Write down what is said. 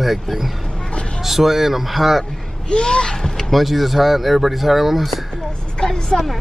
Hectic. Sweating, I'm hot. Yeah. Munchies is hot, and everybody's hot, mamas? Yes, it's because it's summer.